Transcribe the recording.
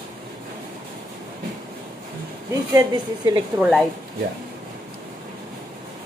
They said this is electrolyte. Yeah.